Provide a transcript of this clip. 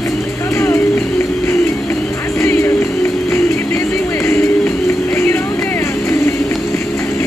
Come on. I see you. Get busy with it. Take it on down.